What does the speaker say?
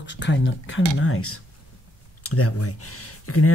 Looks kind of nice that way. You can